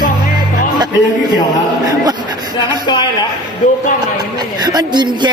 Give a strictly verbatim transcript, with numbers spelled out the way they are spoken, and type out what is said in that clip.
เป็นยังที่เขียวครับ เดี๋ยวมันจอยแหละดูกล้องหน่อยไม่เห็น มันกินแข